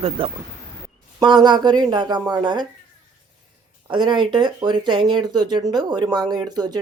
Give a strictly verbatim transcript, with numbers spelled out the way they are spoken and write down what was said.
സ്വാഗതം. മാങ്ങാക്കറി ഉണ്ടാക്കാൻ പോണേ. അതിനായിട്ട് ഒരു തേങ്ങ എടുത്ത് വെച്ചിട്ടുണ്ട്, ഒരു മാങ്ങ എടുത്ത് വെച്ചിട്ടുണ്ട്.